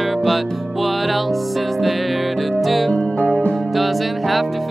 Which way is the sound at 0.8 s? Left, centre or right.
Centre.